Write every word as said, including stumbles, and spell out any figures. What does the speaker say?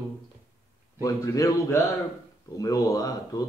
Bom, em primeiro lugar, o meu olá a todos.